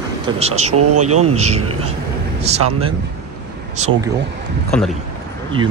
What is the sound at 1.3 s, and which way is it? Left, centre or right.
Speech, right.